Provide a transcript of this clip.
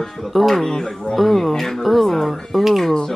Ooh, ooh, ooh, ooh.